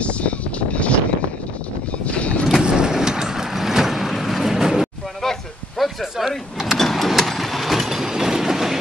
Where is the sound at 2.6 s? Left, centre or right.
Centre.